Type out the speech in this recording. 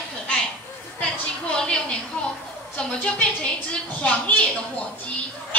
可爱，但经过6年后，怎么就变成一只狂野的火鸡？